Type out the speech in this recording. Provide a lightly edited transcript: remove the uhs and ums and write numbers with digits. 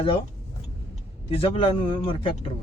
જાઓ, એ જબલાનું અમારે ફેક્ટરી.